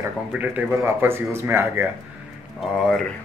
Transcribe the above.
Computer table वापस use में आ गया। और